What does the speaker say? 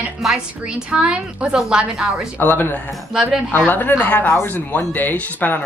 And my screen time was 11 hours. 11 and a half. 11 and a half. 11 and a half hours in one day she spent on